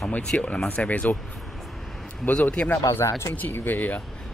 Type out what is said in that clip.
60 triệu là mang xe về rồi. Vừa rồi thì em đã báo giá cho anh chị về.